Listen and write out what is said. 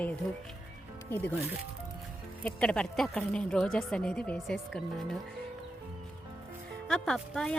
లేదు. ఇదిగోండి, ఎక్కడ పడితే అక్కడ నేను రోజెస్ అనేది వేసేసుకున్నాను. ఆ పప్పాయ.